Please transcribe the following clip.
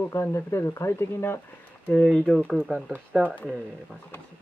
感であふれる快適な移動空間としたバスです。